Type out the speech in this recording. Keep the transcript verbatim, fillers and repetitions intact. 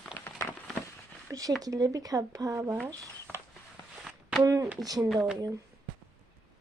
Bu şekilde bir kapağı var. Bunun içinde oyun.